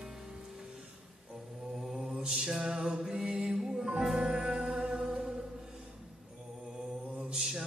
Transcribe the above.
All shall be well. All shall.